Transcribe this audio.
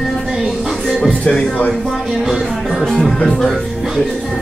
What's Timmy play? First.